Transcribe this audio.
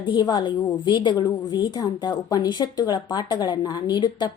ದೇವಾಲಯವು ವೇದಗಳು, ವೇದಾಂತ, ಉಪನಿಷತ್ತುಗಳ ಪಾಠಗಳನ್ನು ನೀಡುತ್ತಾ.